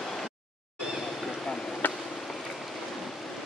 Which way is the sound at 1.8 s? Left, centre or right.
Left.